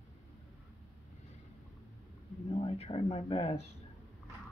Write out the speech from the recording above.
You know, I tried my best.